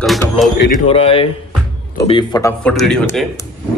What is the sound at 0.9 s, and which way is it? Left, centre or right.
A man's voice, centre.